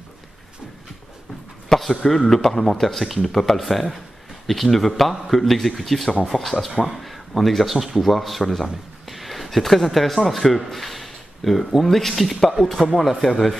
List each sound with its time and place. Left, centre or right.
1.7 s a sound: centre
2.0 s speech: centre
6.2 s speech: centre
6.9 s speech: centre